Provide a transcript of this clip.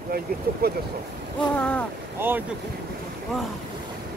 야, 이게 쏙 빠졌어. 와. 아, 이제 고기 붙었어. 와.